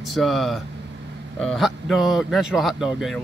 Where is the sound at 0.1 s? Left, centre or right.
Centre.